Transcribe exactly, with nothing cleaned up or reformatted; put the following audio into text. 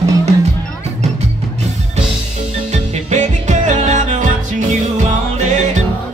Hey baby girl, I've been watching you all day.